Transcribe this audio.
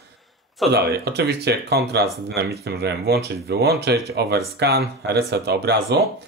Co dalej? Oczywiście kontrast dynamiczny możemy włączyć, wyłączyć, overscan, reset obrazu.